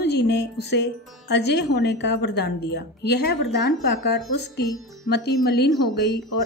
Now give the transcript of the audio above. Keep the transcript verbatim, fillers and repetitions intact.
जी ने उसे अजेय होने का वरदान दिया। यह वरदान पाकर उसकी मति मलिन हो गई और।